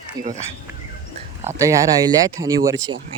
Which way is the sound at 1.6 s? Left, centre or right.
Centre.